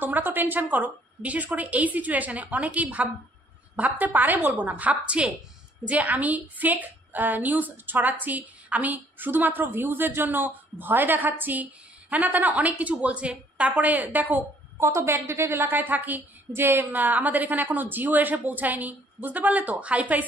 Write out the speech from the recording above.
তোমরা তো টেনশন করো, বিশেষ করে এই সিচুয়েশানে অনেকেই ভাবতে পারে, বলবো না, ভাবছে যে আমি ফেক নিউজ ছড়াচ্ছি, আমি শুধুমাত্র ভিউজের জন্য ভয় দেখাচ্ছি, হ্যাঁ না তা না অনেক কিছু বলছে। তারপরে দেখো কত ব্যাকডেটেড এলাকায় থাকি যে আমাদের এখানে এখনও জিও এসে পৌঁছায়নি, বুঝতে পারলে তো, হাইফাই।